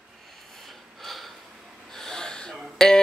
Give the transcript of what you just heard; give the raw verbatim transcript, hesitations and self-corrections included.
And